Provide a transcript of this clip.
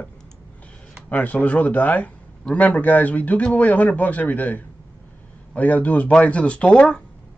All right, so let's roll the die. Remember, guys, we do give away $100 every day. All you got to do is buy into the store.